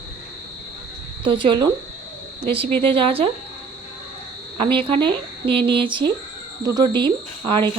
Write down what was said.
তো চলুন রেসিপিতে যাওয়া যাক। আমি এখানে নিয়ে নিয়েছি দুটো ডিম আর এখানে।